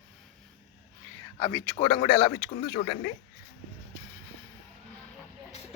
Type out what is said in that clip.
ఆ విచ్చుకోవడం కూడా ఎలా విచ్చుకుందో చూడండి.